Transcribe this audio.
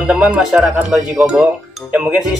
Teman-teman masyarakat Loji Kobong, ya mungkin sih.